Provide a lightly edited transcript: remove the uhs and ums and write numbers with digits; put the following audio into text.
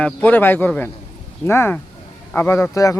পরে ভাই করবেন না আপাতত এখন।